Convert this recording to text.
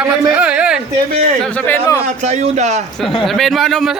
Oy, oy. TV. Sabihin mo. Salamat sa ayuda. Sabihin mo ano.